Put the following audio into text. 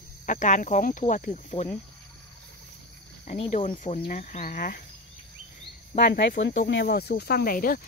อาการของถั่วถืกฝน อันนี้โดนฝนนะคะ บ้านไผฝนตกแน่เว้าสู่ฟังได้เด้อ